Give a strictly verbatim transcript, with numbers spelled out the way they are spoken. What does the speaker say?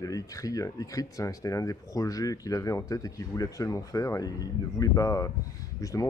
Il avait écrit, écrite, c'était l'un des projets qu'il avait en tête et qu'il voulait absolument faire, et il ne voulait pas justement.